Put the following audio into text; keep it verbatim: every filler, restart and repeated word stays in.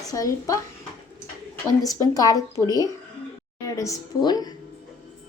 ಸ್ವಲ್ಪ ಒಂದು ಸ್ಪೂನ್ ಖಾರದ ಪುಡಿ, ಎರಡು ಸ್ಪೂನ್.